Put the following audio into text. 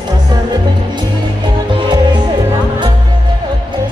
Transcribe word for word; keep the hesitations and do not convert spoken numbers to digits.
Estás arrepentida, quieres ser la madre de lo que.